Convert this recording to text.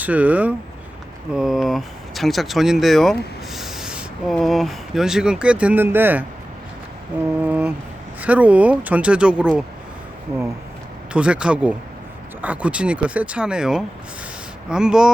장착 전인데요. 연식은 꽤 됐는데 새로 전체적으로 도색하고 쫙 고치니까 새 차네요. 한번.